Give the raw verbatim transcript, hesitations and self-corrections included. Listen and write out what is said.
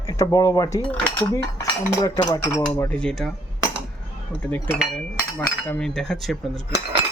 একটা বড় বাটি, খুবই সুন্দর একটা বাটি, বড় বাটি যেটা, ওটা দেখতে পারেন। বাটিটা আমি দেখাচ্ছি আপনাদেরকে।